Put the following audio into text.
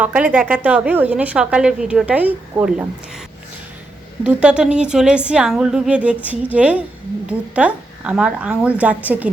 সকালে দেখাতে হবে, ওই জন্য সকালের ভিডিওটাই করলাম। দুধটা তো নিয়ে চলে এসেছি, আঙুল ডুবিয়ে দেখছি যে দুধটা আমার আঙুল যাচ্ছে কি।